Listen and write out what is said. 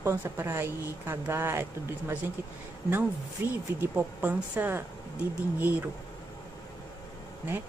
Poupança para ir cagar, tudo isso, mas a gente não vive de poupança de dinheiro, né?